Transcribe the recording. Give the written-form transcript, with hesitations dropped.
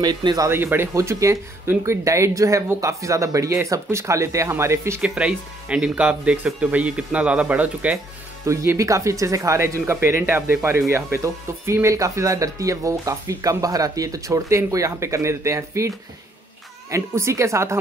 में इतने ज़्यादा ये बड़े हो चुके हैं, तो इनकी डाइट जो है वो काफ़ी ज़्यादा बढ़िया है, सब कुछ खा लेते हैं हमारे फिश के फ्राइज। एंड इनका आप देख सकते हो भाई ये कितना ज़्यादा बड़ा हो चुका है, तो ये भी काफ़ी अच्छे से खा रहे हैं जिनका पेरेंट है, आप देख पा रहे होंगे यहाँ पे। तो फीमेल काफ़ी ज़्यादा डरती है, वो काफ़ी कम बाहर आती है, तो छोड़ते हैं इनको यहाँ पे, करने देते हैं फीड। एंड उसी के साथ हम